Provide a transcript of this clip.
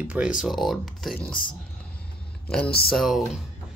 Praised for all things. And so